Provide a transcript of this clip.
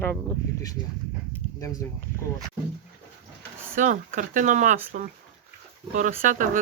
Робимо. І пішли. Йдемо знімати. Все, картина маслом. Поросята.